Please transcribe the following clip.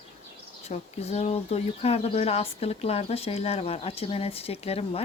Çok güzel oldu. Yukarıda böyle askılıklarda şeyler var. Açımene çiçeklerim var.